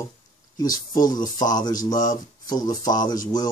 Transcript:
He was full of the Father's love, full of the Father's will.